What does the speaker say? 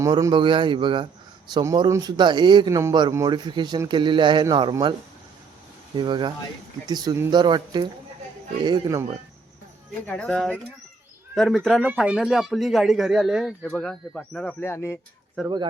समोरून बघूया. ही बघा, समोरून सुद्धा एक नंबर मॉडिफिकेशन केलेले आहे नॉर्मल. हे बघा, किती सुंदर वाटते, एक नंबर. तर मित्रांनो, फायनली आपली गाडी घरी आले. हे बघा, हे पार्टनर आपले आणि सर्व.